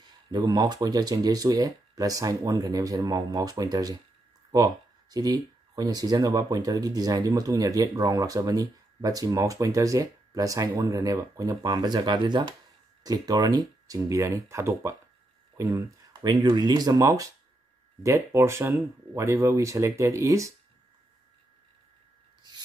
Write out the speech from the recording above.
ꯑꯗꯨꯒ mouse pointer changes to a plus sign ꯑꯣꯟꯈ꯭ꯔꯅꯦꯕ ꯁꯤꯗ mouse ꯄꯣꯏꯟꯇꯔꯁꯦ ꯀꯣ. ꯁꯤꯗꯤ ꯑꯩꯈꯣꯏꯅ ꯁꯤꯖꯤꯟꯅꯕ ꯄꯣꯏꯟꯇꯔꯒꯤ ꯗꯤꯖꯥꯏꯟꯗꯨꯒꯤ ꯃꯇꯨꯡ ꯏꯟꯅ ꯔꯦꯗ ꯔꯥꯎꯟ ꯂꯥꯛꯆꯕꯅꯤ, ꯕꯠ ꯁꯤ ꯃꯥꯎꯁ ꯄꯣꯏꯟꯇꯔꯁꯦ ꯄ꯭ꯂꯁ ꯁꯥꯏꯟ ꯑꯣꯟꯈ꯭ꯔꯅꯦꯕ. ꯑꯩꯈꯣꯏꯅ ꯄꯥꯝꯕ ꯖꯒꯥꯗꯨꯗ ꯀ꯭ꯂꯤꯛ ꯇꯧꯔꯅꯤ, ꯆꯤꯡꯕꯤꯔꯅꯤ, ꯊꯥꯗꯣꯛꯄ. ꯑꯩꯈꯣꯏꯅ when you release the mouse, that portion whatever we selected is.